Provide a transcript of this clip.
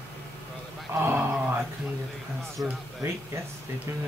Oh, I couldn't get the pass through. Wait, yes, they turned.